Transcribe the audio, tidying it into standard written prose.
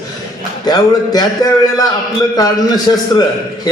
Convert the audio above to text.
त्यामुळे त्या त्या वेळेला आपलं काढणं शस्त्र हे.